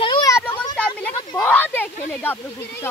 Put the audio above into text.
जरूर आप लोगों को टाइम मिलेगा, बहुत देर खेलेगा आप लोगों के साथ।